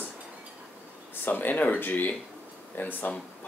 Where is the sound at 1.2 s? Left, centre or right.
Left.